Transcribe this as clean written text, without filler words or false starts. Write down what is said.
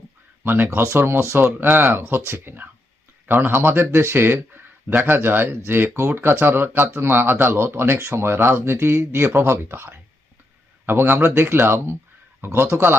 মানে ঘসর মসর হচ্ছে কিনা। কারণ আমাদের দেশে দেখা যায় যে কোর্ট কাছার আদালত অনেক সময় রাজনীতি দিয়ে প্রভাবিত হয় এবং আমরা দেখলাম গতকাল।